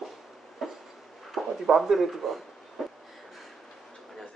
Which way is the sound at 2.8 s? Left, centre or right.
Centre.